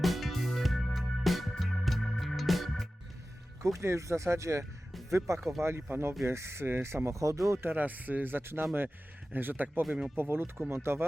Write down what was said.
Kuchnię już w zasadzie wypakowali panowie z samochodu. Teraz zaczynamy, że tak powiem, ją powolutku montować.